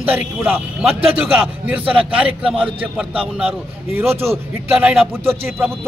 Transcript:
అందరికీ కూడా మద్దతుగా నిరసన కార్యక్రమాలు చేపడతా ఉన్నారు. ఈరోజు ఇట్లనైనా బుద్ధొచ్చి ప్రభుత్వం.